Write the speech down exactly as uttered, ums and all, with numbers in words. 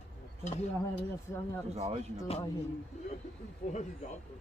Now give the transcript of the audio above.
To záleží na To záleží.